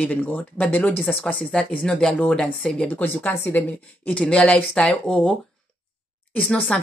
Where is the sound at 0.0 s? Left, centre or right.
Left.